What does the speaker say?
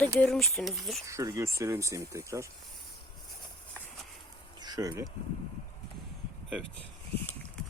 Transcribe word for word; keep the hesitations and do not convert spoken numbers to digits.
Görmüşsünüzdür. Şöyle gösterelim Semih tekrar. Şöyle. Evet.